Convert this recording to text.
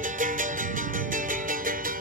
(no speech)